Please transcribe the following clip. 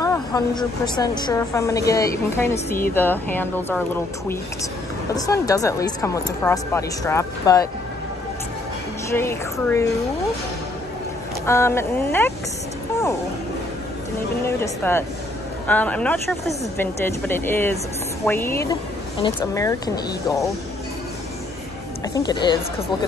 Not 100% sure if I'm gonna get it. You can kind of see the handles are a little tweaked, but this one does at least come with the crossbody strap. But J.Crew. Next, oh, didn't even notice that. I'm not sure if this is vintage, but it is suede and it's American Eagle. I think it is, because look at